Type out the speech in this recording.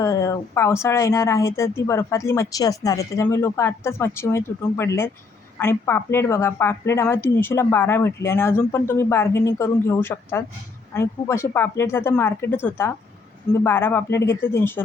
पावसाळा येणार आहे, तर ती बर्फातली मच्छी असणार आहे, त्याच्यामुळे लोक आत्ताच मच्छीमध्ये तुटून पडलेत. आणि पापलेट बघा, पापलेट आम्हाला 300ला 12 भेटले आणि अजून पण तुम्ही बार्गेनिंग करून घेऊ शकतात. आणि खूप असे पापलेटचा तर मार्केटच होता. मी 12 पापलेट घेतले 300.